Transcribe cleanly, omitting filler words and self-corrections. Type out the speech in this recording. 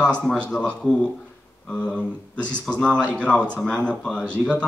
Čast imaš, da lahko, da si spoznala igralca, mene pa Žigata.